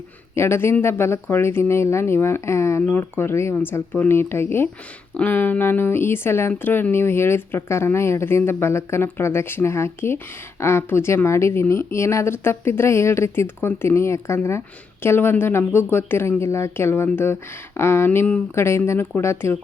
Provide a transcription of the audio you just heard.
ಎಡದಿಂದ ಬಲಕ್ಕೆ ಹೊಳ್ಳಿದ್ದೀನೇ ಇಲ್ಲ, ನೀವು ನೋಡ್ಕೊಳ್ರಿ ಒಂದು ಸ್ವಲ್ಪ ನೀಟಾಗಿ. ನಾನು ಈ ಸಲ ಅಂತೂ ನೀವು ಹೇಳಿದ ಪ್ರಕಾರನ ಎಡದಿಂದ ಬಲಕ್ಕನ ಪ್ರದಕ್ಷಿಣೆ ಹಾಕಿ ಪೂಜೆ ಮಾಡಿದ್ದೀನಿ. ಏನಾದರೂ ತಪ್ಪಿದ್ರೆ ಹೇಳ್ರಿ, ತಿದ್ಕೊತೀನಿ. ಯಾಕಂದ್ರೆ ಕೆಲವೊಂದು ನಮಗೂ ಗೊತ್ತಿರಂಗಿಲ್ಲ, ಕೆಲವೊಂದು ನಿಮ್ಮ ಕಡೆಯಿಂದನೂ ಕೂಡ.